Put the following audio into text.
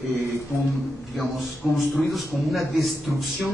Digamos, construidos como una destrucción.